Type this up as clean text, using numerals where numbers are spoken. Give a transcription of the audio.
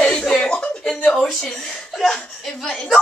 Teddy bear in the ocean. Yeah. But it's.